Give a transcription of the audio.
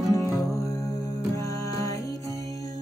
Your right hand.